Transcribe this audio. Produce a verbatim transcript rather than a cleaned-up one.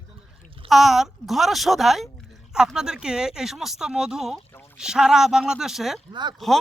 আর ঘর শোধায় আপনাদেরকে এই সমস্ত মধু সারা বাংলাদেশে হোম।